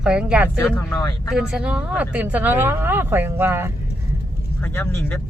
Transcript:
ข่อยยังอยากตื่น เสือทองน้อย ตื่นซะเนาะตื่นซะเนาะข่อยยังว่า พยายามนิ่งได้